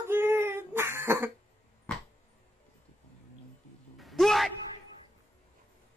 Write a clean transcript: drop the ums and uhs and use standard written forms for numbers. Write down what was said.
What?